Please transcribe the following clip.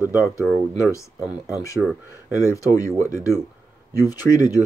Doctor or nurse, I'm sure, and they've told you what to do. You've treated your.